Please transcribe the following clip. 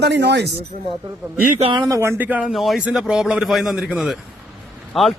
എന്താണ് ഈ നോയ്സ്? ഈ കാണുന്ന വണ്ടിക്കാണ് നോയ്സിന്റെ പ്രോബ്ലം അവർ ഫൈൻ തന്നിരിക്കുന്നത്.